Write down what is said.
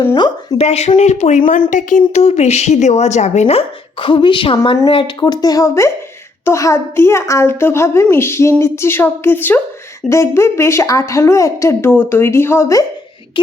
জন্য বেসনের পরিমাণটা কিন্তু বেশি দেওয়া যাবে না, খুবই সামান্য অ্যাড করতে হবে। তো হাত দিয়ে আলতোভাবে মিশিয়ে নিচ্ছি সব কিছু। দেখবে বেশ আঠালো একটা ডো তৈরি হবে।